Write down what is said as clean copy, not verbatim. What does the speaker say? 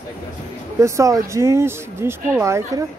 Pessoal, jeans com lycra.